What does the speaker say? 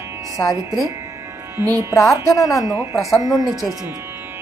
సావిత్రి, నీ ప్రార్థన నన్ను ప్రసన్నుణ్ణి చేసింది.